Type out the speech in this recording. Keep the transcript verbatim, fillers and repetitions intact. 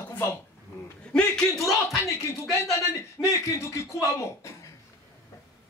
Kuvamo ni ikintu urota, ni ikintu ugendana, ni- ni ikintu kikubamo.